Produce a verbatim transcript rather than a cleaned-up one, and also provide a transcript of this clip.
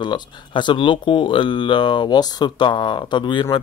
اللزق. هسيب لكم الوصف بتاع تدوير مادة.